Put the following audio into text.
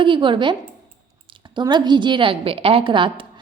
কী করবে, তোমরা ভিজিয়ে রাখবে এক রাত।